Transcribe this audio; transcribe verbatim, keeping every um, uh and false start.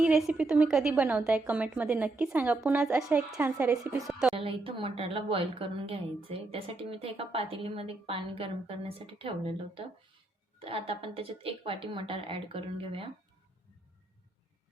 ही recipe तुम्ही कधी बनवताय कमेंटमध्ये नक्की सांगा. पुन्हाच अशा एक छानशा रेसिपी. आपल्याला इथं मटारला बॉईल करून घ्यायचं आहे. त्यासाठी मी इथे एका पातेलीमध्ये पाणी गरम करण्यासाठी ठेवलेलं होतं. तर आता आपण त्याच्यात एक वाटी मटार ॲड करून घेऊया.